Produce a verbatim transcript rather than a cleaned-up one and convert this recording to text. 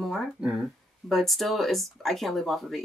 More, Mm. but still, is I can't live off of it.